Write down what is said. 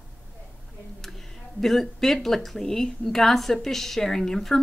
Biblically, gossip is sharing information.